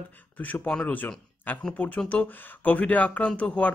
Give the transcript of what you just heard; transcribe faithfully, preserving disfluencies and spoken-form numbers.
দুশো পনেরো জন। এখনো পর্যন্ত কোভিডে আক্রান্ত হওয়ার।